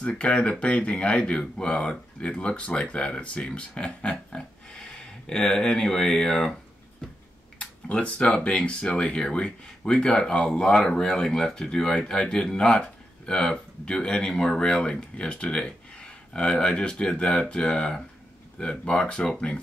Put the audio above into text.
The kind of painting I do. Well, it looks like that, it seems. Yeah, anyway, let's stop being silly here. We got a lot of railing left to do. I did not do any more railing yesterday. I just did that box opening.